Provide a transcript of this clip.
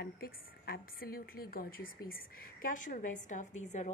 Pics, absolutely gorgeous pieces, casual wear stuff. These are